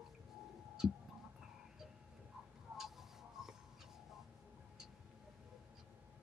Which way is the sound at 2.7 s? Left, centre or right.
Centre.